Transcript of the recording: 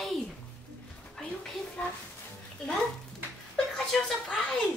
Hey, are you okay, Fluff? Love? We got you a surprise!